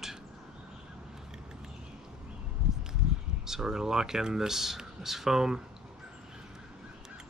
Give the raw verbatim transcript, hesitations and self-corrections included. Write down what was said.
So we're gonna lock in this, this foam.